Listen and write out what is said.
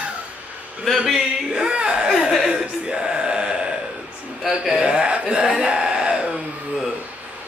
The bees. Yes, yes. Okay. You have to have.